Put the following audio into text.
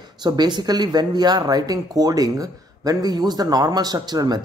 So basically when we are writing coding, when we use the normal structural method,